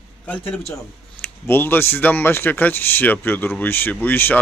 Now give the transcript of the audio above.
Kaliteli bıçak alın. Bolu'da sizden başka kaç kişi yapıyordur bu işi? Bu iş